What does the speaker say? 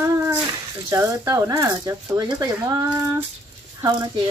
Sợ tàu nó cho tụi nó có dùng hâu nó chỉ.